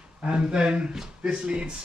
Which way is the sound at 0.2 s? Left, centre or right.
Right.